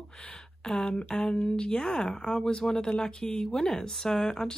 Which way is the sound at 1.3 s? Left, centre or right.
Left.